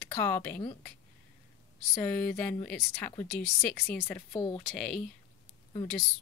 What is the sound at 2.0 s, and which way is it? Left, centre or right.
Speech, centre.